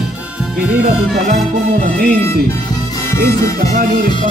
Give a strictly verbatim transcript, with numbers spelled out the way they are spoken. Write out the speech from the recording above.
Que lleva su chalán cómodamente. Es el caballo de